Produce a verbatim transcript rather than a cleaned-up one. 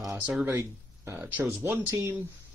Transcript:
Uh, so everybody uh, chose one team.